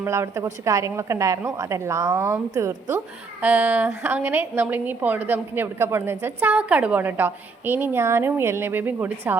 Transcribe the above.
നമ്മൾ അവിടുത്തെ കുറച്ച് കാര്യങ്ങളൊക്കെ ഉണ്ടായിരുന്നു, അതെല്ലാം തീർത്തു. അങ്ങനെ നമ്മളിനി പോകേണ്ടത്, നമുക്കിനി എവിടേക്കാണ് പോകണമെന്ന് വെച്ചാൽ ചാവക്കാട് പോകണം കേട്ടോ. ഇനി ഞാനും എൽന ബേബിയും കൂടി.